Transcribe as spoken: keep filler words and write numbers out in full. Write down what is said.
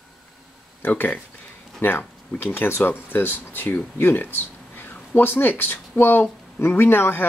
Okay, now we can cancel out these two units. What's next? Well, we now have